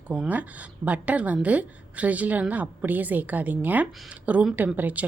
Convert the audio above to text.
Butter வந்து ஃப்ரிட்ஜில் இருந்து அப்படியே சேர்க்காதீங்க. Room temperature.